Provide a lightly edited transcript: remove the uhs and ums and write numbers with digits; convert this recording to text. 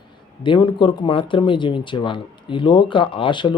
దేవుని కొరకు మాత్రమే జీవించే వాళ్ళం. ఈ లోక ఆశలు.